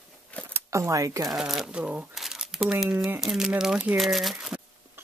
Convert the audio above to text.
Like a little bling in the middle here.